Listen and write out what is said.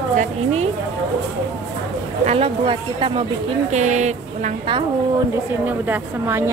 Dan ini kalau buat kita mau bikin cake ulang tahun, di sini udah semuanya.